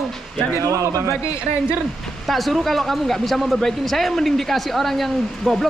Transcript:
Jadi dulu memperbaiki Ranger, tak suruh kalau kamu nggak bisa memperbaiki ini, saya mending dikasih orang yang goblok.